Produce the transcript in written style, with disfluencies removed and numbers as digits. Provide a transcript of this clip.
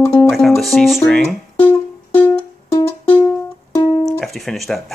Back on the C string. After you finish that.